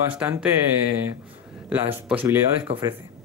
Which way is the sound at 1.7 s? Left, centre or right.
Centre.